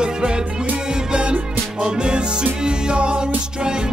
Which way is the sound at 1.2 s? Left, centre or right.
Right.